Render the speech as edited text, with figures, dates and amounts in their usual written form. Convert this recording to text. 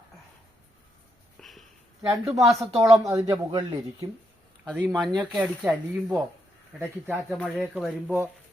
2 മാസത്തോളം അതിന്റെ മുകളിലിരിക്കും. അത് ഈ മഞ്ഞൊക്കെ അടിച്ച് അലിയുമ്പോൾ, ഇടയ്ക്ക് ചാറ്റമഴയൊക്കെ വരുമ്പോൾ.